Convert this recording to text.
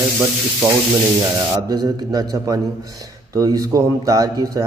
है, but spout में नहीं आ रहा। आप देख सकते हैं कितना अच्छा पानी है। तो इसको हम तार की।